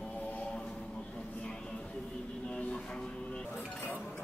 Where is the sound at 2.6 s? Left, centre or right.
Centre.